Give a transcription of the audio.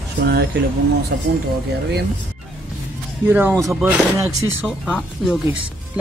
Una vez que lo pongamos a punto va a quedar bien. Y ahora vamos a poder tener acceso a lo que es.